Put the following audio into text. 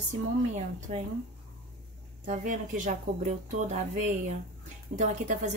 Esse momento, hein? Tá vendo que já cobriu toda a aveia? Então, aqui tá fazendo.